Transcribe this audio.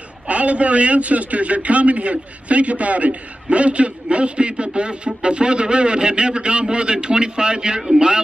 All of our ancestors are coming here. Think about it. Most people before the railroad had never gone more than 25 miles.